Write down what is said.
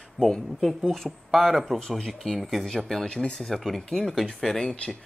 Bom, o concurso para professor de Química exige apenas licenciatura em Química, diferente